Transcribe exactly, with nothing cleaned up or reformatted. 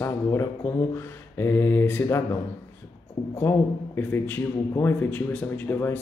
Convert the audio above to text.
Agora como é, cidadão. O qual efetivo, o quão efetivo essa medida vai